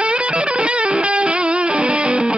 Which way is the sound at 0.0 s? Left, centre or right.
Right.